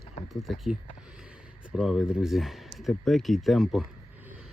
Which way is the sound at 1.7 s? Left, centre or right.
Centre.